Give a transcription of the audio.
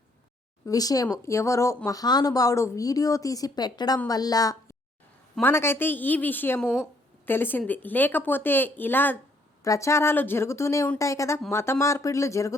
విషయము ఎవరో మహానుభావుడు వీడియో తీసి పెట్టడం వల్ల మనకైతే ఈ విషయము తెలిసింది. లేకపోతే ఇలా ప్రచారాలు జరుగుతూనే ఉంటాయి కదా, మత మార్పిడులు.